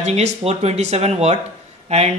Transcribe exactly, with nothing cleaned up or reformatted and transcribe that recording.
Charging is four twenty-seven watt and.